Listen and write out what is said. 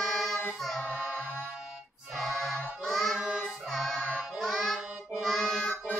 Sa, sa, po, sa, po, po, po.